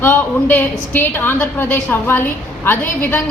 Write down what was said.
ఉండే స్టేట్ ఆంధ్రప్రదేశ్ అవ్వాలి. అదే విధంగా.